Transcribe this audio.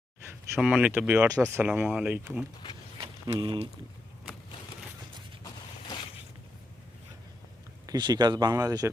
সম্মানিত ভিউয়ার্স, আসসালামু আলাইকুম। কৃষিকাজ বাংলাদেশের।